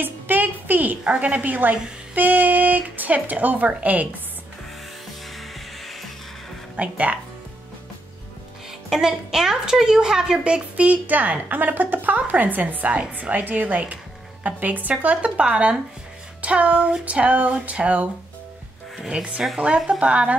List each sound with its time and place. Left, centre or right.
0.0 s a sound: right
1.0 s speech: right
5.3 s music: centre
6.8 s a woman's voice: right
8.9 s a woman's voice: centre
16.3 s a sound: right
17.0 s a woman's voice: right